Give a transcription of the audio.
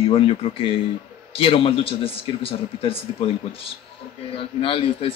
Bueno, yo creo que quiero más luchas de estas, quiero que se repita este tipo de encuentros. Porque al final, y ustedes